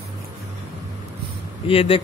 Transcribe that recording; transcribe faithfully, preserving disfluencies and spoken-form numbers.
ये देखो।